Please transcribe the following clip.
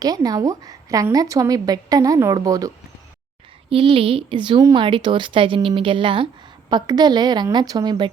ನಾವು ರಂಗನಾಥ ಸ್ವಾಮಿ ಬೆಟ್ಟನ ನೋಡ್ಬೋದು. ಇಲ್ಲಿ ಝೂಮ್ ಮಾಡಿ ತೋರಿಸ್ತಾ ಇದ್ದೀನಿ ನಿಮಗೆಲ್ಲ. ಪಕ್ಕದಲ್ಲೇ ರಂಗನಾಥ ಸ್ವಾಮಿ ಬೆಟ್ಟ.